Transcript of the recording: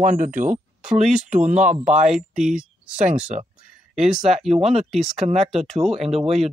Want to do, please do not buy the sensor. Is that you want to disconnect the two, and the way you